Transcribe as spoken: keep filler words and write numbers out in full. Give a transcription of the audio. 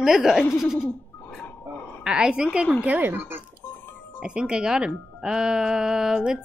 Nether. I, I think I can kill him. I think I got him. Uh, let's.